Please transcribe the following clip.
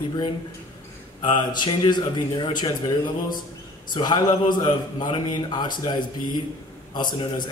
Changes of the neurotransmitter levels. So high levels of monoamine oxidase B, also known as